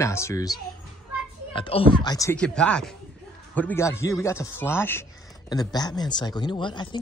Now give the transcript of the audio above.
Masters. Oh, I take it back. What do we got here? We got the Flash and the Batman cycle. You know what? I think